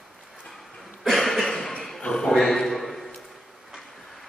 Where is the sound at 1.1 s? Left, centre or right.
Centre.